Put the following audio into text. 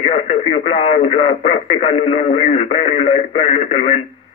Just a few clouds, practically no winds, very light, very little wind.